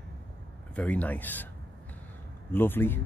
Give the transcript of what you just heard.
Very nice. Lovely.